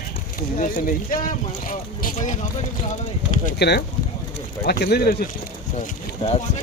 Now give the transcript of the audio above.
ఓకేనా? అలా కింద నుంచి నడిచి.